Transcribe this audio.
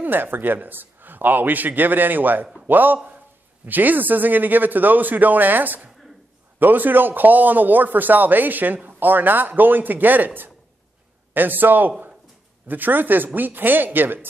That forgiveness. Oh, we should give it anyway. Well, Jesus isn't going to give it to those who don't ask. Those who don't call on the Lord for salvation are not going to get it. And so the truth is we can't give it.